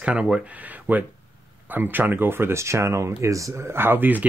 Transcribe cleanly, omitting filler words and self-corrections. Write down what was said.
Kind of what I'm trying to go for this channel is how these